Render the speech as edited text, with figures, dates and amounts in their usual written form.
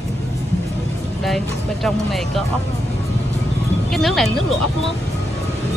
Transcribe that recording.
Đây, bên trong này có ốc. Cái nước này là nước luộc ốc đúng không?